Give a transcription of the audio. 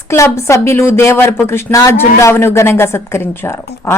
Club సభ్యులు దేవరపు కృష్ణార్జునరావును ఘనంగా సత్కరించారు.